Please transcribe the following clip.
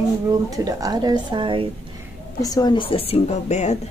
Room to the other side. This one is the single bed.